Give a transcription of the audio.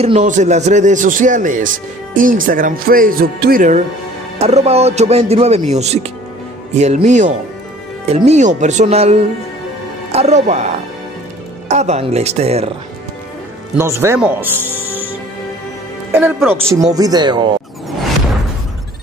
En las redes sociales, Instagram, Facebook, Twitter, @829music, y el mío personal, @AdanLester. Nos vemos en el próximo video.